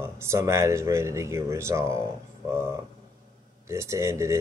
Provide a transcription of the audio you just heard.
Somebody's ready to get resolved. This the end of this.